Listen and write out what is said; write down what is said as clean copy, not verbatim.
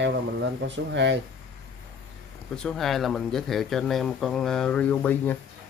Là mình lên con số 2. Con số 2 là mình giới thiệu cho anh em con Ryobi nha.